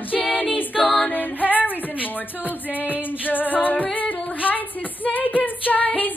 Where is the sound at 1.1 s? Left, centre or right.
Left.